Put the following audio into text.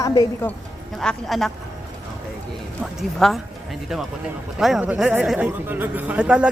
Ang baby ko, yung aking anak. Okay, game. Oh, di ba? Ay, dito maputi, maputi. Ay, ay, ay, ay, ay. Ay, talaga.